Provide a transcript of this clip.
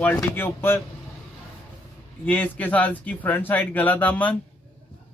Quality के ऊपर। ये इसके साथ इसकी फ्रंट साइड गला दामन।